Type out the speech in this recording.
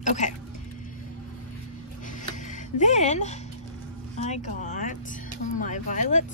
Okay. Then I got my Violet.